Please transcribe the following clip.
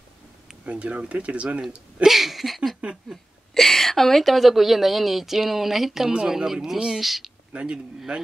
Ongera ubitekerezo neza. Amahitamo aza kubigendanye n'iki? Ibintu umuntu ahitamo ni Mu buzima bwa buri munsi. byinshi. Nanjye.